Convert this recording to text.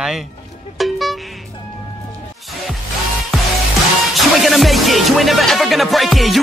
ง You ain't gonna make it, you ain't never ever gonna break it. You